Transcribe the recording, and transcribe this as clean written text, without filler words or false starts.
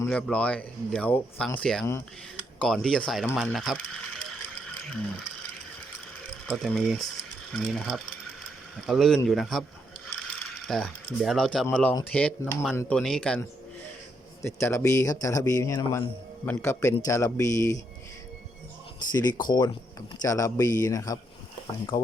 เรียบร้อย เดี๋ยวฟังเสียง ก่อนที่จะใส่น้ำมันนะครับ ก็จะมีอย่างนี้นะครับ ก็ลื่นอยู่นะครับ แต่เดี๋ยวเราจะมาลอง test น้ำมันตัวนี้กัน แต่จาระบีครับจาระบีไม่ใช่น้ำมัน มันก็เป็นจาระบี ซิลิโคนจาระบีนะครับมันเขา